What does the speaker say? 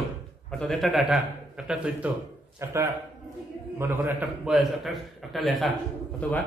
অর্থাৎ একটা ডাটা, একটা তথ্য, একটা মনে করো একটা ভয়েস, একটা লেখা অথবা।